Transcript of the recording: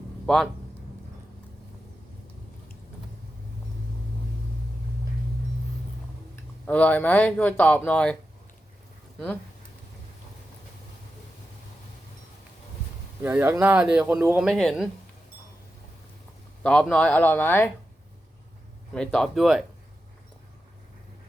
ป้อน อร่อยไหมช่วยตอบหน่อย หืม อย่ายักหน้าดิคนดูเขาไม่เห็น ตอบหน่อย อร่อยไหม ไม่ตอบด้วย